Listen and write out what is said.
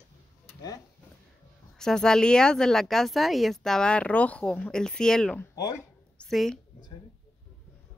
¿Eh? O sea, salías de la casa y estaba rojo el cielo. ¿Hoy? Sí. ¿En serio?